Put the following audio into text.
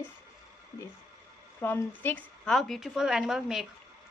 This from 6, how beautiful animal make.